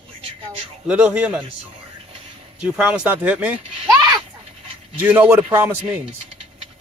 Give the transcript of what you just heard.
Little human. Do you promise not to hit me? Yes! Do you know what a promise means?